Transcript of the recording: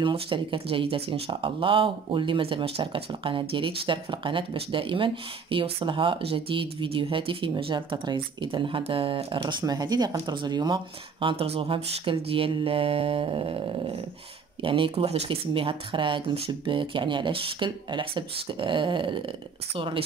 المشتركات الجديدات ان شاء الله، واللي مازال ما اشتركت في القناة ديالي تشترك في القناة باش دائما يوصلها جديد فيديوهاتي في مجال التطريز. إذا هذا الرشمه هذه اللي غنطرزو اليوم غنطرزوها بالشكل ديال يعني كل واحد واش كيسميها التخراق، المشبك، يعني على الشكل، على حسب الصورة اللي.